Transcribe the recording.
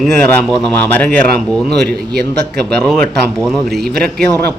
കയറാൻ പോകുന്ന, മരം കയറാൻ പോകുന്നവർ, എന്തൊക്കെ വിറവ് വെട്ടാൻ പോകുന്നവർ, ഇവരൊക്കെയെന്ന് പറഞ്ഞാൽ.